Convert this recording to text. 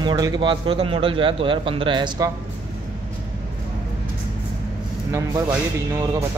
Model की बात करो तो मॉडल जो है 2015 है इसका। नंबर भाई ये बिजनौर का बता।